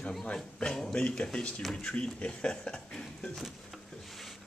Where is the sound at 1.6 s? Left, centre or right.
Centre.